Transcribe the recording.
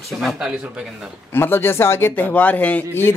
145 रुपए के अंदर। मतलब जैसे आगे त्यौहार है, ईद।